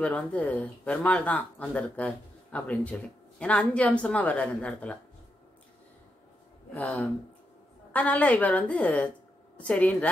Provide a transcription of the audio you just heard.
இவர் வந்து பெருமாள் தான் வந்திருக்கார் அப்படின்னு சொல்லி. ஏன்னா 5 அம்சமாக வர்றார் இந்த இடத்துல. அதனால் இவர் வந்து சரின்ற.